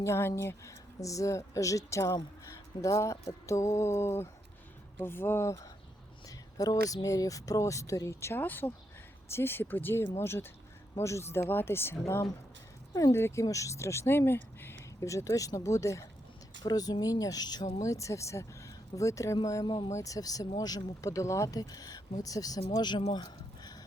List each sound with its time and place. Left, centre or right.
0.0 s speech: left
6.2 s speech: left
13.4 s speech: left
15.0 s speech: left
16.6 s speech: left
17.8 s speech: left
19.6 s speech: left
19.9 s speech: left